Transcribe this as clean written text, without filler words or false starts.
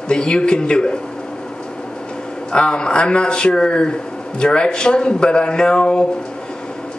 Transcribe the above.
That you can do it. I'm not sure direction, but I know.